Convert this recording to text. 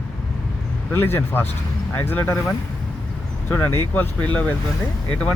Release చేయండి fast. Accelerator ఇవ్వండి. చూడండి, ఈక్వల్ స్పీడ్లో వెళ్తుంది. ఎటువంటి